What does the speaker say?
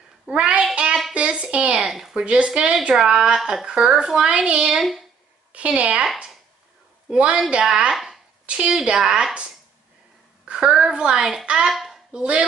Right at this end, we're just going to draw a curved line in, connect, one dot, two dots, curved line up, little